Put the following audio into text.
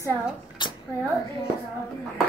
So, well,